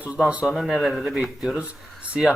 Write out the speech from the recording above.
30'dan sonra nereleri bekliyoruz? Siyah.